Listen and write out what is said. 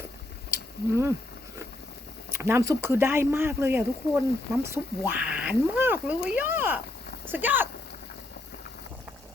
น้ำซุปคือได้มากเลยอ่ะทุกคน น้ำซุปหวานมากเลยอ่ะ สุดยอด